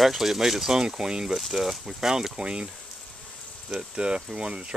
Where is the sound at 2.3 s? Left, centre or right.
Right.